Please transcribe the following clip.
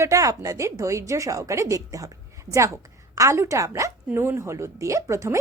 আপনাদের ধৈর্য সহকারে দেখতে হবে। যা হোক, আলুটা আমরা নুন হলুদ দিয়ে প্রথমে